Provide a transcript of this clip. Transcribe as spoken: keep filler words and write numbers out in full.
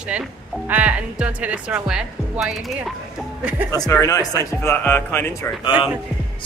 Uh, and don't take this the wrong way, why are you here? That's very nice. Thank you for that uh, kind intro. Um,